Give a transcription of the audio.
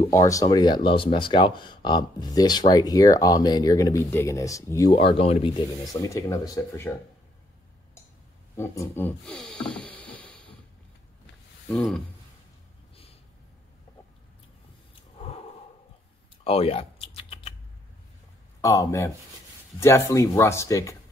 Are somebody that loves mezcal, this right here, oh man, you're going to be digging this. You are going to be digging this. Let me take another sip for sure. Oh yeah. Oh man, definitely rustic.